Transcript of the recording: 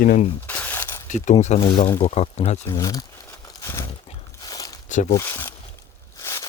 여기는 뒷동산 올라온 것 같긴 하지만 제법.